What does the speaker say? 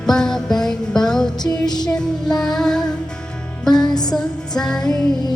มาแบ่งเบาที่ฉันลา มาสนใจ